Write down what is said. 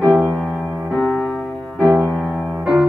(no speech)